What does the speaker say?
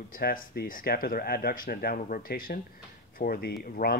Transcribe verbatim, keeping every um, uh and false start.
Test the scapular adduction and downward rotation for the rhomboid.